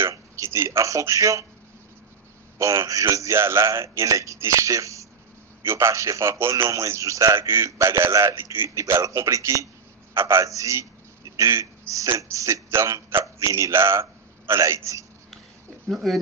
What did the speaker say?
Ki te an fonksyon. Bon, jodi a la, gen nèg ki te chèf, yo pa chèf ankò. Non, mwen di w sa ke bagay la, li pral konplike apati de 5 septanm k ap vini la an Ayiti.